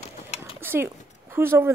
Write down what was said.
Let's see who's over.